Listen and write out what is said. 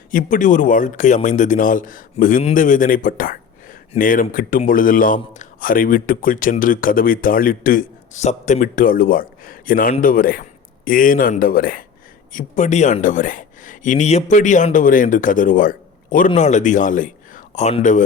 இப்படி ஒரு வாழ்க்கை அமைந்ததினால் மிகுந்த வேதனைப்பட்டாள். நேரம் கிட்டும் பொழுதெல்லாம் அறை வீட்டுக்குள் சென்று கதவை தாளிட்டு சப்தமிட்டு அழுவாள். என் ஆண்டவரே, ஏன் ஆண்டவரே, இப்படி ஆண்டவரே, இனி எப்படி ஆண்டவரே என்று கதறுவாள். ஒரு நாள் அதிகாலை ஆண்டவர்